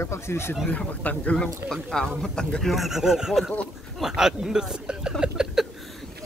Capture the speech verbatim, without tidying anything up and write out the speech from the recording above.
Pag sisid mo yan, pagtanggal ng pag-ahon mo, tanggal yung buhok mo, no? Magnus.